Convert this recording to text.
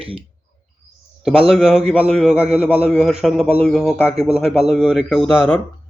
কি? তো বাল্যবিবাহ কি, বাল্যবিবাহ কাকে বলে, বাল্যবিবাহের সংজ্ঞা, বাল্যবিবাহ কাকে বলা হয়, বাল্যবিবাহের একটা উদাহরণ।